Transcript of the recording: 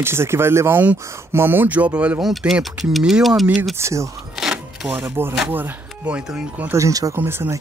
Isso aqui vai levar uma mão de obra, vai levar um tempo, que meu amigo do céu. Bora, bora, bora. Bom, então enquanto a gente vai começando